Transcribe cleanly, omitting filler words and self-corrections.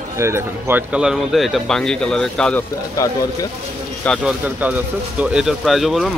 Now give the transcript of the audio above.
এই দেখেন হোয়াইট কালারের মধ্যে এটা বাঙ্গি কালারের কাজ আছে, কাটওয়ার্কের কাজ আছে। তো এটার প্রাইসও পড়বে।